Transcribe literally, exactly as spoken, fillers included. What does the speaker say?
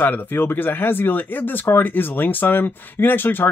Side of the field, because it has the ability, if this card is Link Summon, you can actually target